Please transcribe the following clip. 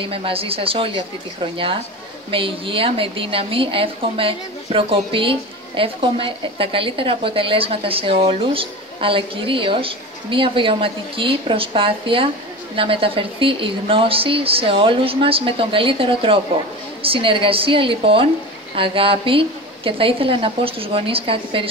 Είμαι μαζί σας όλη αυτή τη χρονιά, με υγεία, με δύναμη, εύχομαι προκοπή, εύχομαι τα καλύτερα αποτελέσματα σε όλους, αλλά κυρίως μία βιωματική προσπάθεια να μεταφερθεί η γνώση σε όλους μας με τον καλύτερο τρόπο. Συνεργασία λοιπόν, αγάπη, και θα ήθελα να πω στους γονείς κάτι περισσότερο.